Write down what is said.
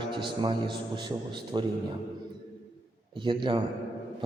Вартість має з усього створіння. Є для